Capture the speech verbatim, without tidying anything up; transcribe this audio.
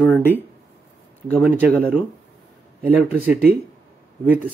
చూడండి, గమనించగలరు. Electricity with.